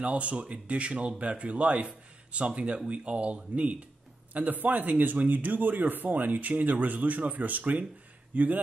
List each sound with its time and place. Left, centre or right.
0.0 s speech: right
4.3 s speech: right